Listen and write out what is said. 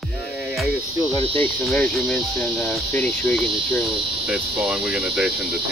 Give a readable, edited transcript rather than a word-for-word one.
I still got to take some measurements and finish rigging the trailer. That's fine, we're going to dash into town.